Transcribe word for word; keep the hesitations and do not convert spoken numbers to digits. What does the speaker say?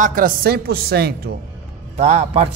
Lacra cem por cento, tá? A parte